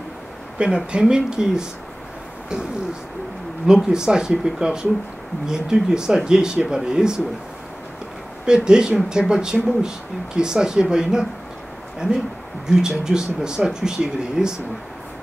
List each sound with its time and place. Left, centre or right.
0.6 s speech: right
3.6 s speech: centre
8.5 s speech: centre
12.6 s speech: centre